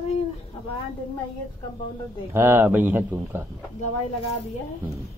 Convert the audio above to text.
अब आए दिन में ये कंपाउंडर देख। हाँ, अब यहाँ तो उनका दवाई लगा दिया है।